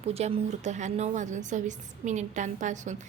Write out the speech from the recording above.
पूजा मुहूर्त हा 9 वाजून 26 मिनिटांपासून.